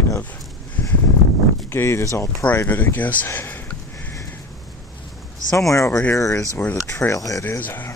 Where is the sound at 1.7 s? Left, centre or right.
Left.